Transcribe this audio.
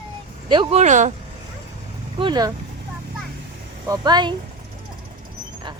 દેવ કોણ કોણ? પપ્પા. હા.